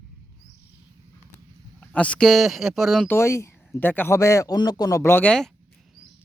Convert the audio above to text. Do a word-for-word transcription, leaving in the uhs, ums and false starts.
আজকে এ পর্যন্তই, দেখা হবে অন্য কোনো ব্লগে।